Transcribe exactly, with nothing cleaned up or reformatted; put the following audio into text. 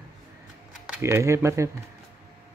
Bị ấy hết mất hết.